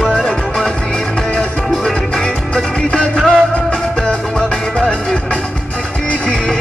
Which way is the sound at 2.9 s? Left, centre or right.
Centre.